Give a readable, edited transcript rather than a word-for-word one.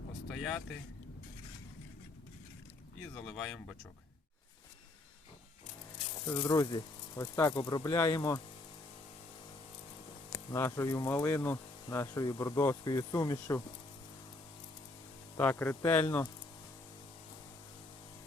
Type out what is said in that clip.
Постояти і заливаємо бачок. Тож, друзі, ось так обробляємо нашу малину, нашою бордовською сумішу. Так ретельно.